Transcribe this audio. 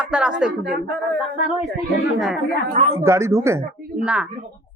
Doctor আসতে খুঁজেন। হ্যাঁ। গাড়ি ঢোকে? না।